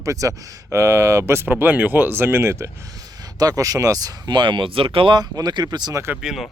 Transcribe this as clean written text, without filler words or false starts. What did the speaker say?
Без проблем його замінити. Також у нас маємо дзеркала, вони кріпляться на кабіну.